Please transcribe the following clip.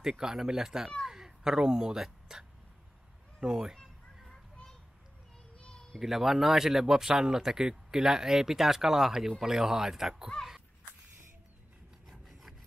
Tikka aina millä sitä rummuutetta. Noin. Ja kyllä vaan naisille voi sanoa, että kyllä ei pitäisi kalahaju paljon haitata, kun.